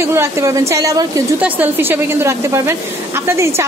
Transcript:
এগুলো রাখতে পারবেন, চাইলে আবার জুতার সেলফ হিসেবে কিন্তু রাখতে পারবেন, আপনাদের ইচ্ছা।